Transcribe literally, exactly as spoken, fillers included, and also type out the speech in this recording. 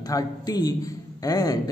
thirty and.